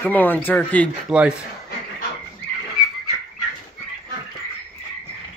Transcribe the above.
Come on, turkey, Blythe.